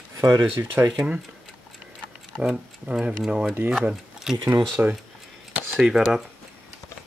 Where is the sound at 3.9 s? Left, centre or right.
Centre.